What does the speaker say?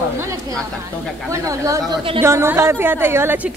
No le queda mal. Bueno, yo nunca, fíjate, yo a la chica.